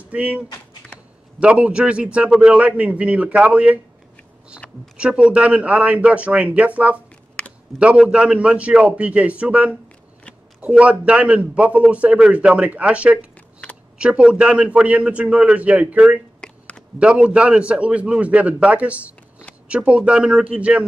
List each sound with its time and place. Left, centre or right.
0.1 s a man's voice: right
4.9 s a man's voice: right
10.8 s a man's voice: right
16.4 s a sound: centre
17.0 s a man's voice: right